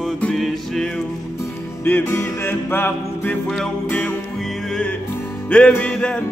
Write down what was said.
Pwoteje w. Depi tèt pa koupe, frè, ou gen pou rive. Depi tèt.